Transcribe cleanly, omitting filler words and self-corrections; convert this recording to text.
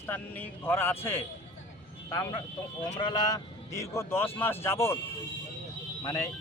স্থানিক ঘর আছে। তা আমরা দীর্ঘ 10 মাস যাবৎ মানে।